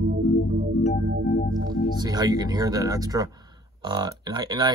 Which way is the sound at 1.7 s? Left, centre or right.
Centre.